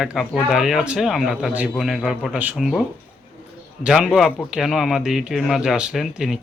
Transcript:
এক আপু দাঁড়িয়ে আছে, আমরা তার জীবনের গল্পটা শুনবো, জানবো আপু কেন আমাদের ইউটিউবের মাঝে আসলেন, তিনি।